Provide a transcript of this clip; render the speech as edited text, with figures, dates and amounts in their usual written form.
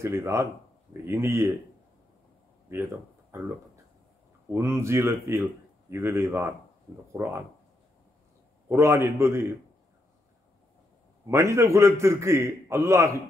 தான் இந்த இனிய வேதம் அருளப்பட்டது. உன்சிலத்தில் இதிலேதான் இந்த குர்ஆன். குர்ஆன் என்பது மனித குலத்திற்கு அல்லாஹ்.